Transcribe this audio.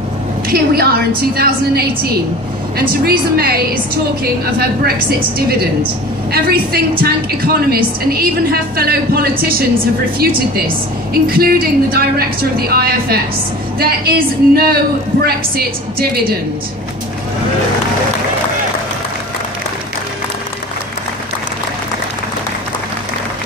Here we are in 2018, and Theresa May is talking of her Brexit dividend. Every think tank economist and even her fellow politicians have refuted this, including the director of the IFS. There is no Brexit dividend.